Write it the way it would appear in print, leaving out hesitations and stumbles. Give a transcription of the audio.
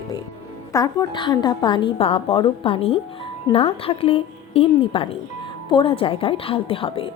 তারপর ঠান্ডা পানি বা বরফ পানি, না থাকলে এমনি পানি পোড়া জায়গায় ঢালতে হবে।